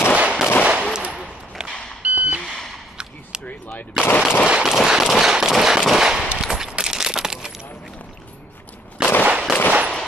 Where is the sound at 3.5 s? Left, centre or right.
Left.